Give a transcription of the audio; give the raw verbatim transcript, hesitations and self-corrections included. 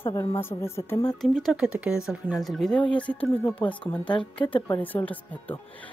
Saber más sobre este tema, te invito a que te quedes al final del video y así tú mismo puedas comentar qué te pareció al respecto.